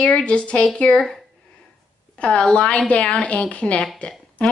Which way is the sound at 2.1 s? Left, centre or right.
Centre.